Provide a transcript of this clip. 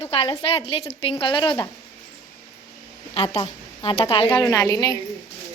तू कालच तर घातली, याच्यात पिंक कलर होता. आता आता काल घालून आली नाही.